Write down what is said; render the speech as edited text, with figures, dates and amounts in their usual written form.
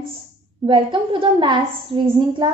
Welcome to the Maths Reasoning class.